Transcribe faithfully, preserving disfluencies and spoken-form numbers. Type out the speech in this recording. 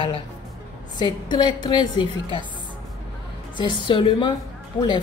Voilà. C'est très très efficace. C'est seulement pour les